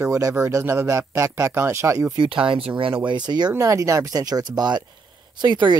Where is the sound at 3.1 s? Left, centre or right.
Right.